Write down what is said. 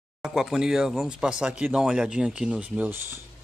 Aquaponia, vamos passar aqui, dar uma olhadinha aqui nos meus